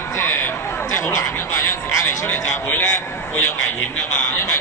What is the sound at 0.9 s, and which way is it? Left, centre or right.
Speech, left.